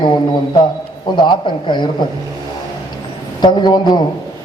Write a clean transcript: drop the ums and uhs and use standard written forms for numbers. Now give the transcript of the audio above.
ಅನ್ನುವಂಥ ಒಂದು ಆತಂಕ ಇರ್ತದೆ. ತಮಗೆ ಒಂದು.